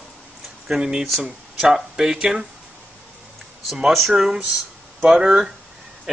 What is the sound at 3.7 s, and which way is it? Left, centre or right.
Speech, centre.